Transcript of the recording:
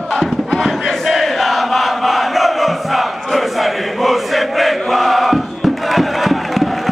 Anche se la mamma non lo sa, noi saremo sempre qua.